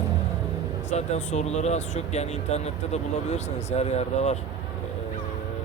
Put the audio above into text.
Zaten soruları az çok yani internette de bulabilirsiniz. Her yerde var.